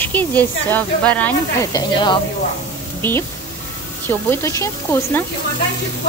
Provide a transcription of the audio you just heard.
Здесь баранина, это beef. Все будет очень вкусно.